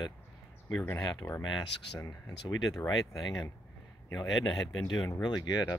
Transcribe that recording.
That we were going to have to wear masks, and so we did the right thing. And you know, Edna had been doing really good up.